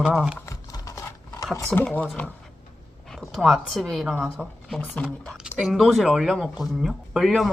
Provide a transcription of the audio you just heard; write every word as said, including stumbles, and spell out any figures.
같이 먹어줘요. 보통 아침에 일어나서 먹습니다. 냉동실 얼려 먹거든요. 얼려.